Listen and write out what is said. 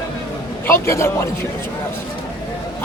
সব যে যার বাড়ি ফিরে চলে আসছে।